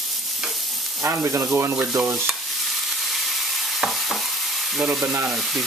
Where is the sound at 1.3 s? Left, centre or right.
Right.